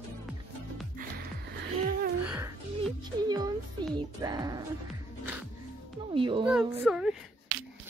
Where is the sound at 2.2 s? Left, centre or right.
Centre.